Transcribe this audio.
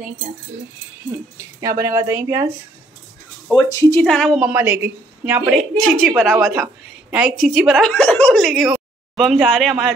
यहाँ बनेगा दही प्याज। और वो छीची था ना, वो मम्मा ले गई। यहाँ पर एक छीची पड़ा हुआ था, यहाँ एक छीची पड़ा हुआ था, वो ले गई। अब हम जा रहे हैं हमारा।